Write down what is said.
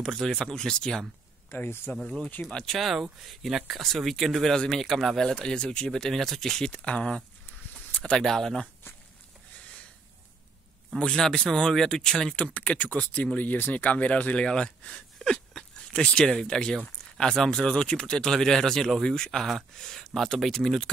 Protože fakt už nestíhám. Takže se tam rozloučím a čau. Jinak asi o víkendu vyrazíme někam na výlet, takže se určitě budete mít na co těšit a tak dále, no. A možná bychom mohli udělat tu challenge v tom Pikachu kostýmu, lidi, že jsme někam vyrazili, ale to ještě nevím, takže jo. Já se vám rozloučím, protože tohle video je hrozně dlouhý už a má to být minutka.